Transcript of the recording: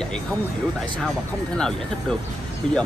Vậy không hiểu tại sao và không thể nào giải thích được. Bây giờ.